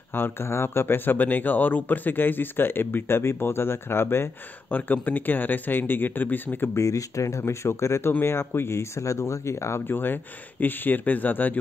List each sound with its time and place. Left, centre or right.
0.1 s speech: left
4.6 s speech: left
6.7 s speech: left
8.1 s speech: left
9.8 s speech: left